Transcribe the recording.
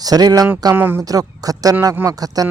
શ્રીલંકામાં મિત્રો ખતરનાકમાં ખતરનાક.